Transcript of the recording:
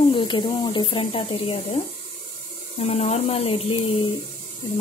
உங்களுக்கு எதுவும் டிஃப்ரெண்ட்டாக தெரியாது. நம்ம நார்மல் இட்லி இது.